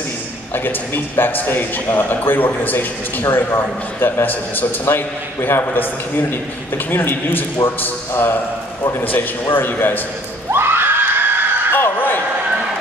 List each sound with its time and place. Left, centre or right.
0.7 s speech: left
10.5 s screaming: right
11.7 s a sound: left